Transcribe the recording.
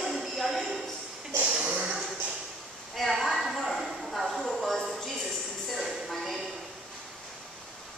Wouldn't be our neighbors. I had a lot to learn about who it was that Jesus considered my neighbor.